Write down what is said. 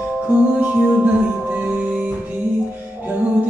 Call you my baby。有。